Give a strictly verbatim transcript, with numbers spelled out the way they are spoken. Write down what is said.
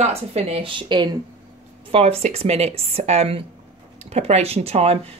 Start to finish in five, six minutes um, preparation time.